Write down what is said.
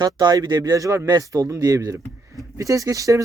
Kat daha iyi bir debriyajı var. Mest oldum diyebilirim. Vites geçişlerimiz.